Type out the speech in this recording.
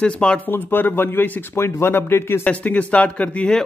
Smartphones पर One UI 6.1 update की testing start कर दी है।